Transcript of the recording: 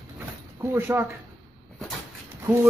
Cooler shock cooler.